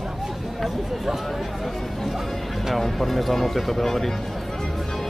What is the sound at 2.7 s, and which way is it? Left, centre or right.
Speech, centre.